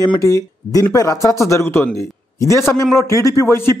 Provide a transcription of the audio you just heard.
ఏమిటి? దీనిపై రచ్చరచ్చ జరుగుతోంది. ఇదే సమయంలో టీడీపీ వైసీపీ.